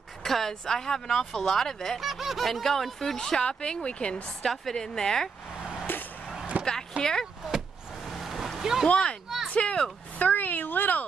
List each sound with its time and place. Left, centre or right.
0.2 s speech: centre
2.0 s speech: centre
4.5 s speech: centre
5.9 s vehicle: left
6.5 s a sound: right
7.0 s speech: centre
7.5 s vehicle: centre
8.8 s speech: left
9.5 s a sound: left
10.2 s speech: left